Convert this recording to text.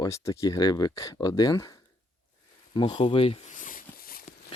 Ось такий грибик один моховий.